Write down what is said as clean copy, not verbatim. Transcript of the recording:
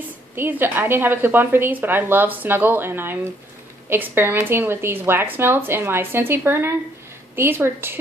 These, I didn't have a coupon for these, but I love Snuggle, and I'm experimenting with these wax melts in my Scentsy burner. These were